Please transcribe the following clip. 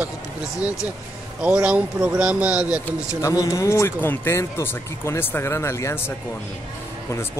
Bajo tu presidencia, ahora un programa de acondicionamiento Estamos muy físico. Contentos aquí con esta gran alianza con